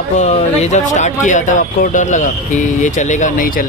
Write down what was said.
आप ये जब स्टार्ट किया तब आपको डर लगा कि ये चलेगा, नहीं चलेगा?